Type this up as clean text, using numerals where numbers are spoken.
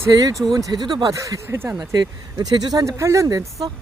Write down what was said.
제일 좋은 제주도 바다에 살잖아. 제주 산지 8년 됐어?